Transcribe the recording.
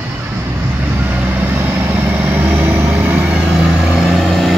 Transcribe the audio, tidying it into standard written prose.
(no speech)